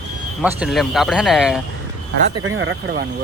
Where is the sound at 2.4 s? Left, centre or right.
Right.